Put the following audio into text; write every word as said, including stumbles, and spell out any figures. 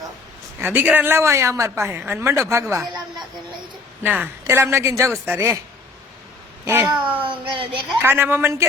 આ દીકરાને લાવો અહીંયા અમાર પાસે અને મંડો ભાગવા. ના, તેલામ નાખીને જવું તારે. હે, કાના મામાને કે.